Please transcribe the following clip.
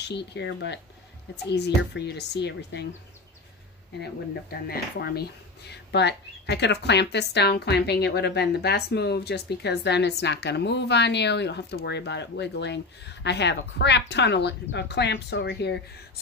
Sheet here, but it's easier for you to see everything, and it wouldn't have done that for me. But I could have clamped this down. Clamping it would have been the best move, just because then it's not going to move on you. You don't have to worry about it wiggling. I have a crap ton of clamps over here.